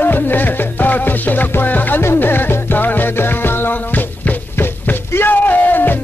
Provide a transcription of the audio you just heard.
Ne aw tɛ sira koya ani ne aw ne den malo. Ye.